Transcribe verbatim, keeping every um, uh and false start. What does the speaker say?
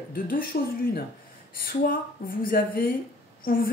De deux choses l'une, soit vous avez ouvert